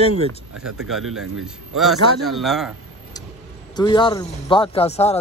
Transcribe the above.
Language. अच्छा, तगालू language. ओए आस्ता चलना। तू यार बात का सारा।